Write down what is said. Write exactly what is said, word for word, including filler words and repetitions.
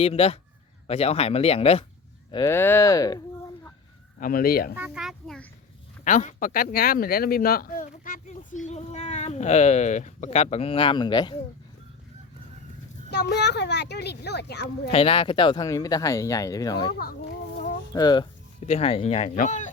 บีมเด้อว่าจะเอาไห่มาเลี้ยงเด้อเออ เอามาเลี้ยง ปลากัดนะ เอาปลากัดงามนี่แหละนะบีมเนาะ เออปลากัดเป็นสีงาม เออปลากัดปลางามหนึ่งเด้ เจ้าเมื่อคอยว่าเจ้าลิดโลดจะเอาเมื่อ ไห่หน้าเขาเจ้าทางนี้ไมแต่ไห่ใหญ่เลยพี่น้องเอ้ย โอ้โห เออไมแต่ไห่ใหญ่เนาะ